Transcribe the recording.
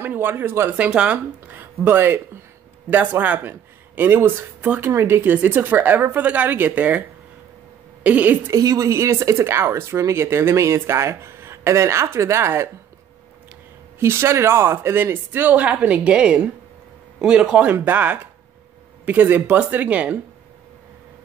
Many water heaters go at the same time, but that's what happened. And it was fucking ridiculous. It took forever for the guy to get there. It took hours for him to get there, the maintenance guy. And then after that, he shut it off, and then it still happened again. We had to call him back because it busted again.